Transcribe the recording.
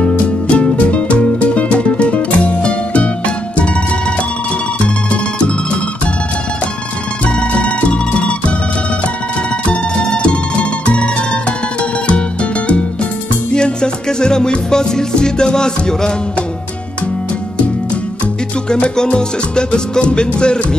Piensas que será muy fácil si te vas llorando, y tú que me conoces debes convencerme.